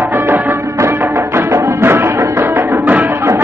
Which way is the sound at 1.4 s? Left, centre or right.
Right.